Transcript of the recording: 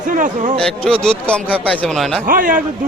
একটু দুধ কম পাইছে মনে হয় না?